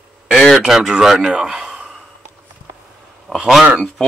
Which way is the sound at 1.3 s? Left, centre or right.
Centre.